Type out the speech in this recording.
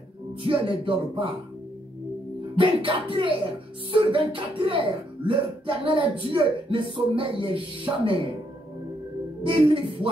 Dieu ne dort pas. 24 heures sur 24 heures, l'Éternel Dieu ne sommeille jamais. Il voit.